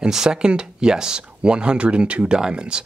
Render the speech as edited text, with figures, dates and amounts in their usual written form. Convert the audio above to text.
And second, yes, 102 Diamonds.